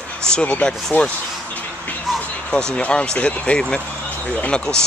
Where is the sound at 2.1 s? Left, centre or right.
Centre.